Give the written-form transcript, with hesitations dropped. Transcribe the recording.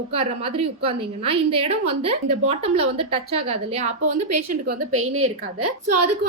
உட்கார்ற மாதிரி உட்கார்ந்தீங்கன்னா இந்த இடம் வந்து இந்த பாட்டம்ல வந்து டச் ஆகாது இல்லையா? அப்போ வந்து பேஷண்ட்டுக்கு வந்து பெயினே இருக்காது. ஸோ அதுக்கு